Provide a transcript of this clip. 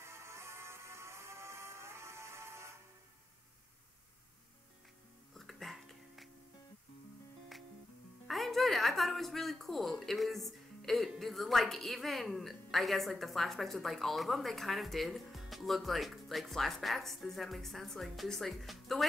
Look back at it. I enjoyed it. I thought it was really cool. It was, like, even, I guess, like, the flashbacks with, like, all of them, they kind of did look like flashbacks. Does that make sense? Like, just, like, the way